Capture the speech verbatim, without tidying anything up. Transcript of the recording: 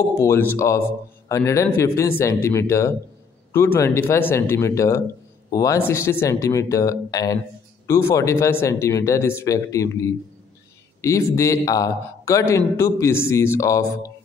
Poles of one hundred fifteen centimeter, two hundred twenty-five centimeter, one hundred sixty centimeter and two hundred forty-five centimeter respectively. If they are cut into pieces of